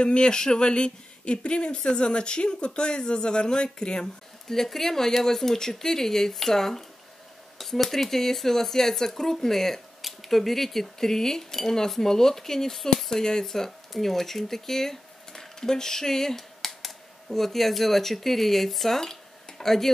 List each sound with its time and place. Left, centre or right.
0.0 s speech: left; by 19.9 s centre